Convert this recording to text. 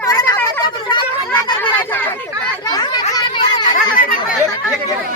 एक.